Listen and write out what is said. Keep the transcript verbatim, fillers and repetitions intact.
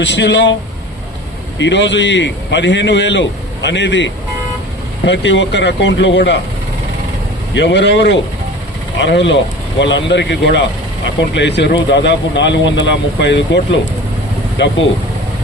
దృష్టిలో ఈరోజు ఈ పదిహేను వేలు అనేది ప్రతి ఒక్కరి అకౌంట్లో కూడా ఎవరెవరు అర్హులో వాళ్ళందరికీ కూడా అకౌంట్లో వేసారు. దాదాపు నాలుగు వందల ముప్పై ఐదు కోట్లు డబ్బు.